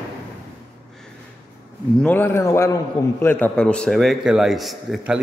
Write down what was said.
No la renovaron completa, pero se ve que está.